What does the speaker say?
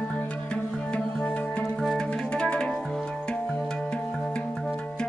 (no speech)